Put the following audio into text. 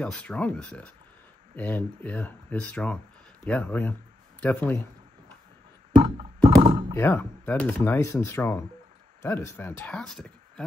How strong this is. And yeah, it's strong. Yeah, oh yeah, definitely. Yeah, that is nice and strong. That is fantastic.